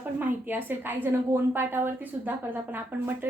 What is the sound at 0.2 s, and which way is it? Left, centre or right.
A woman's voice, right.